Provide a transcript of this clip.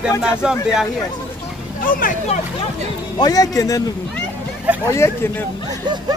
Them na zom, they are here. Oh my God. Onye ekene m. Onye ekene m.